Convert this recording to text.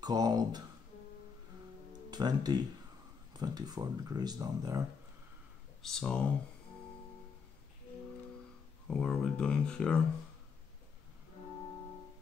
Cold, 20, 24 degrees down there. So how are we doing here?